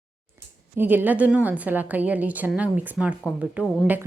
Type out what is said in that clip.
ಈಗೆಲ್ಲದನ್ನು ಒಂದು ಸಲ ಕೈಯಲ್ಲಿ ಚೆನ್ನಾಗಿ ಮಿಕ್ಸ್ ಮಾಡ್ಕೊಂಬಿಟ್ಟು ಉಂಡೆ.